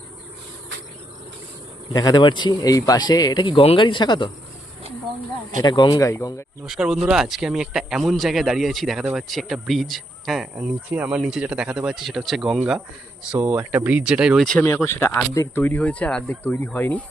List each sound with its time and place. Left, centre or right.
1.9 s speech: left
5.6 s speech: left
6.0 s speech: left
6.7 s speech: centre
11.9 s speech: centre
13.4 s speech: right
14.0 s speech: centre
14.8 s speech: left